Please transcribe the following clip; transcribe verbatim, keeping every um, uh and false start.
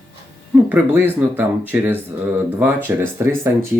Ну, приблизно там через два, через три сантиметри.